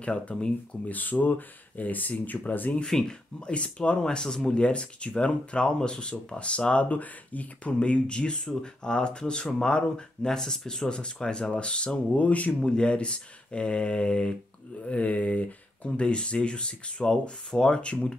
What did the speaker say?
Que ela também começou, sentiu prazer, enfim, exploram essas mulheres que tiveram traumas no seu passado e que por meio disso a transformaram nessas pessoas as quais elas são hoje, mulheres com desejo sexual forte, muito.